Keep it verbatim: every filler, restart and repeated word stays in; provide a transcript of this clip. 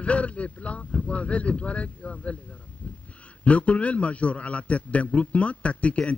Envers les Blancs ou envers les Touaregs et envers les Arabes. Le colonel-major à la tête d'un groupement tactique.